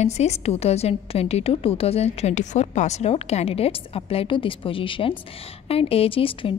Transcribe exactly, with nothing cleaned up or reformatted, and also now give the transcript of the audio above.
Is two thousand twenty to two thousand twenty-four passed out candidates apply to these positions and age is twenty.